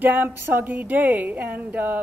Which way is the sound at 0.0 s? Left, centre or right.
Right.